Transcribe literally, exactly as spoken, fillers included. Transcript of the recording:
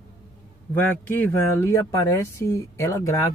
Vai aqui, vai ali, aparece ela grávida.